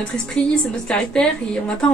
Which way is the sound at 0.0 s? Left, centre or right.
Centre.